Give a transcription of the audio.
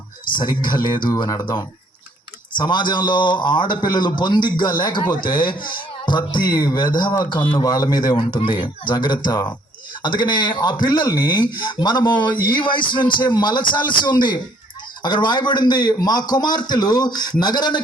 సరిగ్గా లేదు అని అర్థం. సమాజంలో ఆడపిల్లలు పొందిగ్గా లేకపోతే ప్రతి వెధవ కన్ను వాళ్ళ మీదే ఉంటుంది. జాగ్రత్త. అందుకనే ఆ పిల్లల్ని మనము ఈ వయసు నుంచే మలచాల్సి ఉంది. అక్కడ రాయబడింది, మా కుమార్తెలు నగరానికి.